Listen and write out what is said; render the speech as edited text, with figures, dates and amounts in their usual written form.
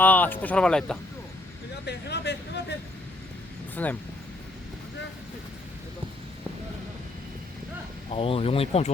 아, 축구처럼 할라 했다. 무슨 엠? 아, 오늘 용훈이 폼 좋아.